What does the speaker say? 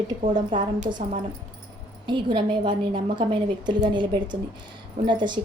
పెట్టుకోవడం ప్రాణంతో సమానం. ఈ గుణమే వారిని నమ్మకమైన వ్యక్తులుగా నిలబెడుతుంది. ఉన్నత.